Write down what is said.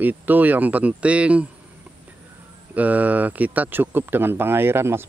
Itu yang penting kita cukup dengan pengairan Mas.